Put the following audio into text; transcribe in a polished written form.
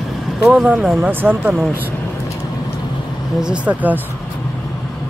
Toda la santa noche. Desde esta casa.